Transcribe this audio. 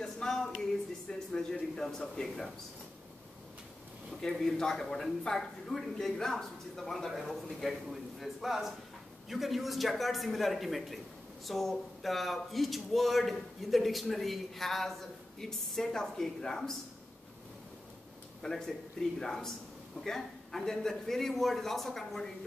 Just now is distance measured in terms of k-grams. Okay, we'll talk about it. And in fact, if you do it in k-grams, which is the one that I hopefully get to in today's class, you can use Jaccard similarity metric. So each word in the dictionary has its set of k-grams. Well, let's say 3 grams, okay? And then the query word is also converted into